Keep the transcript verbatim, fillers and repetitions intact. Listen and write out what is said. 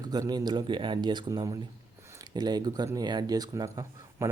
Egg కర్రీని ఇందులోకి add చేసుకుందామండి. ఇలా ఎగ్ కర్రీని యాడ్ చేసుకున్నాక మన.